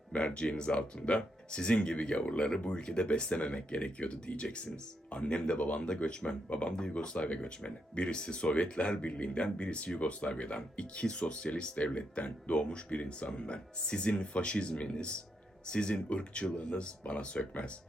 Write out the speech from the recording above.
Merceğiniz altında sizin gibi gavurları bu ülkede beslememek gerekiyordu diyeceksiniz. Annem de babam da göçmen, babam da Yugoslavya göçmeni. Birisi Sovyetler Birliği'nden, birisi Yugoslavya'dan. İki sosyalist devletten doğmuş bir insanım ben. Sizin faşizminiz, sizin ırkçılığınız bana sökmez.